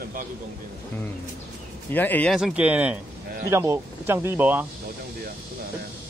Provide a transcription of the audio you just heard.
百几公斤。嗯，伊按算低呢，你敢无降低无啊？无降低啊，不然呢？